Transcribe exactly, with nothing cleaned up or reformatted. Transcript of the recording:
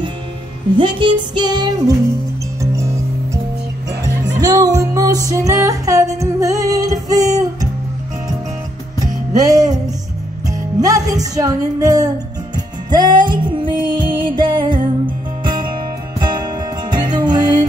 That can scare me. There's no emotion I haven't learned to feel. There's nothing strong enough to take me down. When the wind